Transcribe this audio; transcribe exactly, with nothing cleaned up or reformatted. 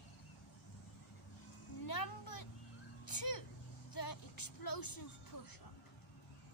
Number two, the explosive push-up.